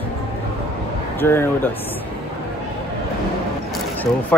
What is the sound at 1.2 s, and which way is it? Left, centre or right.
Speech, centre.